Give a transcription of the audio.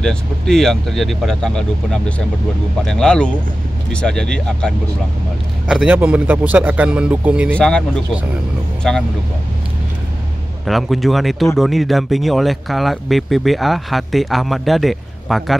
Dan seperti yang terjadi pada tanggal 26 Desember 2004 yang lalu, bisa jadi akan berulang kembali. Artinya pemerintah pusat akan mendukung ini? Sangat mendukung. Sangat mendukung. Sangat mendukung. Dalam kunjungan itu, Doni didampingi oleh Kalak BPBA HT Ahmad Dade, pakar